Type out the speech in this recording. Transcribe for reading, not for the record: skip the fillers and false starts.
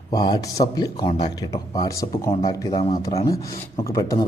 വാട്സപ്പിൽ കോൺടാക്ട് കേട്ടോ. WhatsApp contact ചെയ്താൽ മാത്രമാണ് നമുക്ക് പെട്ടെന്ന്.